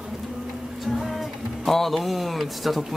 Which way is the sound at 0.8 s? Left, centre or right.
Centre.